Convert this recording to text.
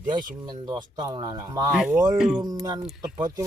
దేశం మీద వస్తా ఉన్నాను. మా వాళ్ళు ఉన్నంత ప్రతి.